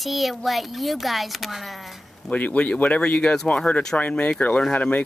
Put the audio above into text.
See what you guys wanna. Whatever you guys want her to try and make or learn how to make.